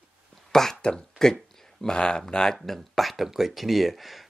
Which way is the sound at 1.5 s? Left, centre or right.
Centre.